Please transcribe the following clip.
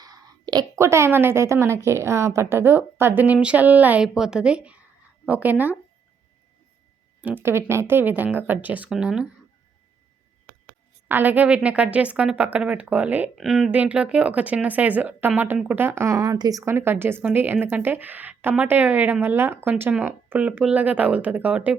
ఎక్కువ టైం అనేది అయితే మనకి పట్టదు, 10 నిమిషాల్లో అయిపోతుంది. ఓకేనా? ఇంకా వీటిని అయితే ఈ విధంగా కట్ చేసుకున్నాను. అలాగే వీటిని కట్ చేసుకొని పక్కన పెట్టుకోవాలి. దీంట్లోకి ఒక చిన్న సైజు టమాటాను కూడా తీసుకొని కట్ చేసుకోండి. ఎందుకంటే టమాటా వేయడం వల్ల కొంచెం పుల్ల పుల్లగా తగులుతుంది కాబట్టి.